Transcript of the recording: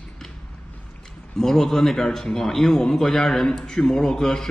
摩洛哥那边的情况，因为我们国家人去摩洛哥是。